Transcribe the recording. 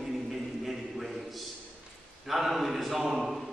Many, many, many ways. Not only in his own